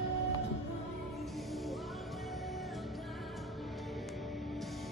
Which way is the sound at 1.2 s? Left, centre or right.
Centre.